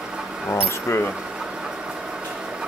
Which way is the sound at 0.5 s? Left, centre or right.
Left.